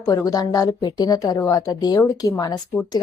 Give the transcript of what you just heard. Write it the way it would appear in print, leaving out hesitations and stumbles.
పొరుగుదండాలు పెట్టిన తరువాత దేవుడికి మనస్ఫూర్తిగా.